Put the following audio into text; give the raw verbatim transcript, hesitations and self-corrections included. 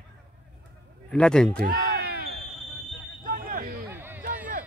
Latente.